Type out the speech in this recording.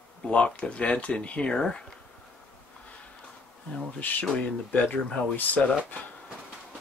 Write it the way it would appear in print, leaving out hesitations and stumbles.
Block the vent in here. And we'll just show you in the bedroom how we set up.